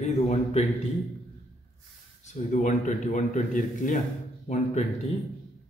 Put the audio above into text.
இது 120. ஸோ இது 120, 120 இருக்கு இல்லையா? 120.